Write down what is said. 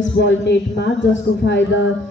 बल नेटमा, जसको फाइदा।